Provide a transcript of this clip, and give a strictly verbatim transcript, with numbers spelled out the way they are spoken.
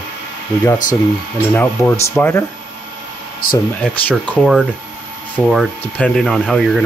We got some in an outboard spider, some extra cord for depending on how you're gonna